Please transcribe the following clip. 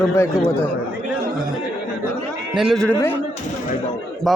రూపాయి ఎక్కువ పోతుంది. నెల్లూరు జోడిపి.